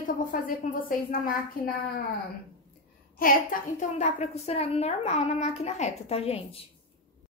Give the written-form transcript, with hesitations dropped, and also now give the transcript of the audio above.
Que eu vou fazer com vocês na máquina reta, então dá pra costurar normal na máquina reta, tá, gente?